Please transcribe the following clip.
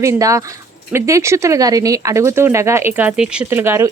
అరవింద దీక్షితులు గారిని అడుగుతూ ఉండగా ఇక దీక్షితులు గారు.